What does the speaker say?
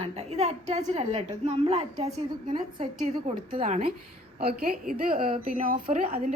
ഇത് അറ്റാച്ച്ഡ് അല്ല കേട്ടോ, ഇത് നമ്മൾ അറ്റാച്ച് ചെയ്ത് ഇങ്ങനെ സെറ്റ് ചെയ്ത് കൊടുത്തതാണ്. ഓക്കെ, ഇത് പിന്നെ ഓഫർ അതിന്റെ.